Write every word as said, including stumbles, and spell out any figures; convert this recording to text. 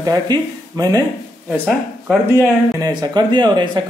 कहा कि मैंने ऐसा कर दिया है, मैंने ऐसा कर दिया और ऐसा।